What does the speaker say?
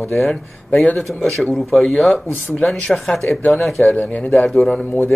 مدرن. و یادتون باشه اروپایی ها اصولا هیچ خط ابداع نکردن، یعنی در دوران مدرن.